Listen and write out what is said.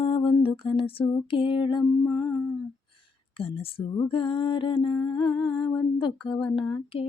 ಒಂದು ಕನಸು ಕೇಳಮ್ಮ, ಕನಸುಗಾರನ ಒಂದು ಕವನ.